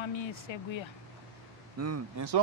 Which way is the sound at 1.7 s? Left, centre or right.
Right.